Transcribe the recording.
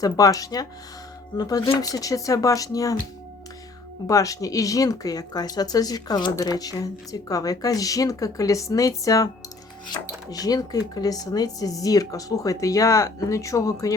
Це башня. Ну, подивимося, чи це башня. Башня і жінка якась. А це цікаво, до речі. Цікаво. Якась жінка, колісниця. Жінка і колісниця, зірка. Слухайте, я нічого, звісно.